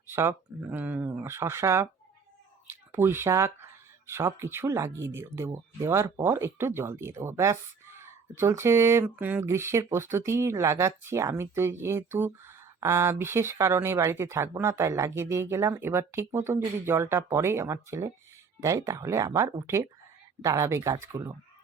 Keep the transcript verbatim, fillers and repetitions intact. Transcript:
সব শশা, পুঁই শাক সব কিছু লাগিয়ে দেবো। দেওয়ার পর একটু জল দিয়ে দেবো, ব্যাস। চলছে গ্রীষ্মের প্রস্তুতি লাগাচ্ছি। আমি তো যেহেতু বিশেষ কারণে বাড়িতে থাকবো না, তাই লাগিয়ে দিয়ে গেলাম। এবার ঠিক মতন যদি জলটা পড়ে আমার ছেলে দেয়, তাহলে আবার উঠে দাঁড়াবে গাছগুলো।